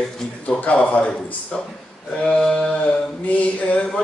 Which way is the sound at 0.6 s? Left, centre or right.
Left.